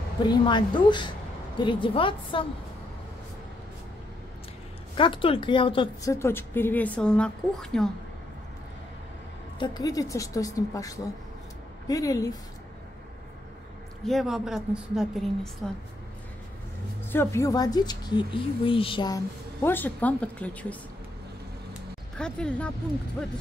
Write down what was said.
Принимать душ, переодеваться. Как только я вот этот цветочек перевесила на кухню, так видите, что с ним пошло? Перелив. Я его обратно сюда перенесла. Все, пью водички и выезжаем. Позже к вам подключусь. Ходили на пункт выдачи.